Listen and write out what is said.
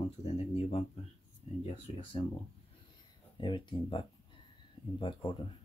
Onto the next new bumper and just reassemble everything back in back order.